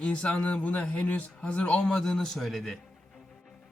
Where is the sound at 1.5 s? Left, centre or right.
Left.